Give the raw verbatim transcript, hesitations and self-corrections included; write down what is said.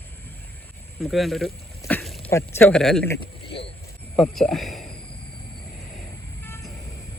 നമുക്ക് വേണ്ട ഒരു പച്ച വരാല്ലെങ്കിൽ പച്ച.